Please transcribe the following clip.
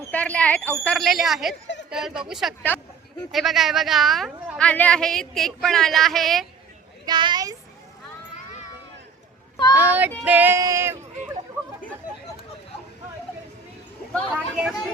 उतरले आहेत, अवतरलेले आहेत. तर बघू शकता, हे बघा, हे बघा, आले आहेत. केक पण आला आहे. Guys, birthday.